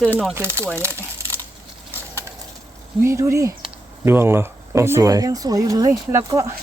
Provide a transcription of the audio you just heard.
จอหน่อสวยๆนี่ วิดูดิ ด้วงเหรอเอาสวย ยังสวยอยู่เลย แล้วก็